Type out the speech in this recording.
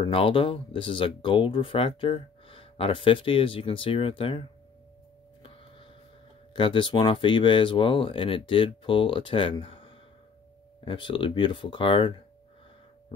Ronaldo. This is a gold refractor out of 50, as you can see right there. Got this one off of eBay as well, and it did pull a 10. Absolutely beautiful card.